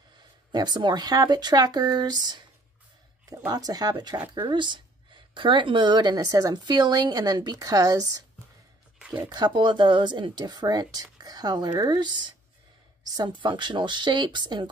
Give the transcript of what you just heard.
We have some more habit trackers. Got lots of habit trackers. Current mood, and it says I'm feeling, and then because. Get a couple of those in different colors. Some functional shapes and